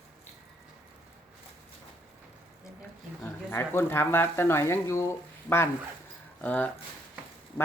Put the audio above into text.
หลายคนถามว่าตาหน่อยยังอยู่บ้าน